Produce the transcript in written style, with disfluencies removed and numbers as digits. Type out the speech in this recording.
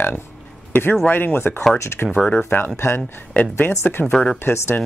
If you're writing with a cartridge converter fountain pen, advance the converter piston.